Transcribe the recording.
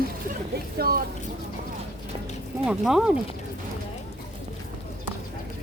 ไม่อยากเนาะนี่